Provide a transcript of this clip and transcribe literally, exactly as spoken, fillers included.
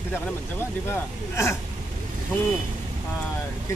Kita akan mencoba diba song.